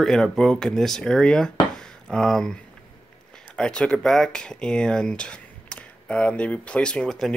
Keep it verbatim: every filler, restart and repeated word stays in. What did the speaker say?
And it broke in this area. Um, I took it back and um, they replaced me with the new.